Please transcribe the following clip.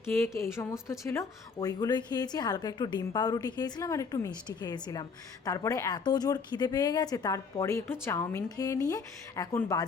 Cake এই সমস্ত ছিল, ওইগুলোই খেয়েছি। হালকা একটু ডিম পাউরুটি খেয়েছিলাম আর একটু মিষ্টি খেয়েছিলাম। তারপরে এত জোর খিদে পেয়ে গেছে, তারপরে একটু চাউমিন খেয়ে নিয়ে এখন বাজে।